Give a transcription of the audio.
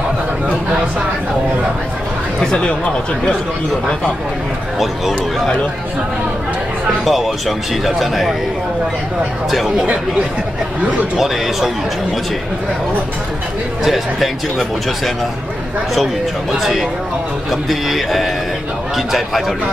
兩個三個。其實你同阿何俊賢比較熟啲喎，你翻我同佢好老友。係咯。不過我上次就真係即係好冇癮。我哋掃完場嗰次，即係掟招佢冇出聲啦。掃完場嗰次，咁啲建制派就連。